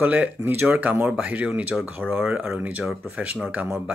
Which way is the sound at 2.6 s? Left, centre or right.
Right.